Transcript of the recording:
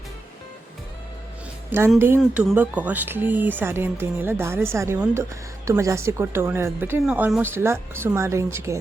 ನಂದೇನು ತುಂಬ ಕಾಸ್ಟ್ಲಿ ಸ್ಯಾರಿ ಅಂತೇನಿಲ್ಲ. ಧಾರೆ ಸ್ಯಾರಿ ಒಂದು ತುಂಬ ಜಾಸ್ತಿ ಕೊಟ್ಟು ತೊಗೊಂಡಿರೋದು ಬಿಟ್ಟರೆ ಇನ್ನು ಆಲ್ಮೋಸ್ಟ್ ಎಲ್ಲ ಸುಮಾರು ರೇಂಜ್ಗೆ.